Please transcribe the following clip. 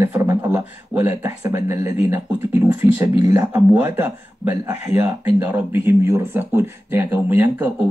Firman Allah, wala tahsabanna alladhina qutilu fi sabilillah amwata bal ahya 'inda rabbihim yurzaqun. Jangan kamu menyangka.